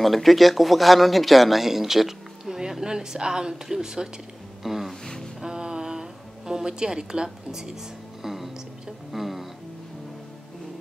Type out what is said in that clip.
Ngo nibyo ugiye kuvuga hano ntibyanahinjira. Oya, none se ahantu turi busohokere? Mu mujyi hari club nziza, sibyo?